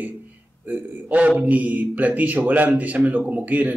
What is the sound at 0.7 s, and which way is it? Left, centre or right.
A man's voice, right.